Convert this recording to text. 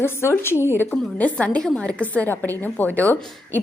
சூழ்ச்சியும் இருக்குமோன்னு சந்தேகமா இருக்கு சார் அப்படின்னு போதும்.